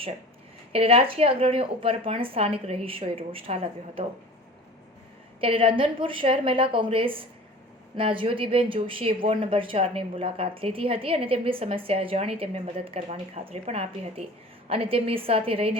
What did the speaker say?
છે. ત્યારે રાજકીય અગ્રણીઓ ઉપર પણ સ્થાનિક રહીશોએ રોષ ઠાલવ્યો હતો. ત્યારે રાધનપુર શહેર મહિલા કોંગ્રેસના જ્યોતિબેન જોશીએ વોર્ડ નંબર 4ની મુલાકાત લીધી હતી અને તેમની સમસ્યા જાણી તેમને મદદ કરવાની ખાતરી પણ આપી હતી અને તેમની સાથે રહીને.